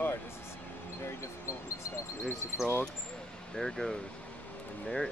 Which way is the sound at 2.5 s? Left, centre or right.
Left.